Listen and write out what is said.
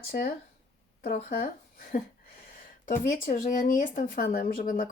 Trochę, to wiecie, że ja nie jestem fanem, żeby